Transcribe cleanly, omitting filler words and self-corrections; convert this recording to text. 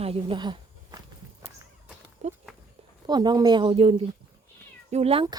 อยู่นะคะ ปุ๊บ พวกน้องแมวยืนอยู่หลัง